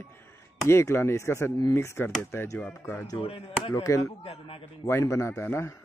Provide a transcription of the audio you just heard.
ये एकला नहीं, इसका साथ मिक्स कर देता है जो आपका जो लोकल वाइन बनाता है ना।